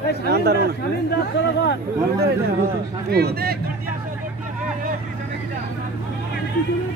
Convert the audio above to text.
বল মারার জন্য প্রস্তুত সাগর।